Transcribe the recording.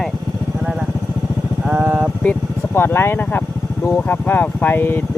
อะไรล่ะ ปิดสปอตไลท์นะครับ ดูครับว่าไฟ